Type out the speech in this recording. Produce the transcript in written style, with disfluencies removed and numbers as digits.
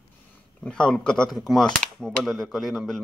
نحاول بقطعة قماش مبللة قليلا.